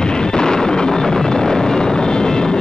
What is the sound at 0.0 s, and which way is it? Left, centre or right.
Vehicle, left.